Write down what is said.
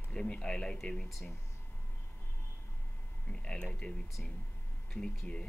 Let me highlight everything. Let me highlight everything. Click here.